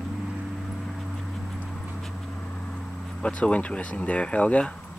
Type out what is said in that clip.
What's so interesting there, Helga?